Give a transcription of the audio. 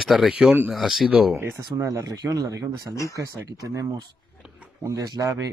Esta región ha sido... Esta es una de las regiones, la región de San Lucas. Aquí tenemos un deslave.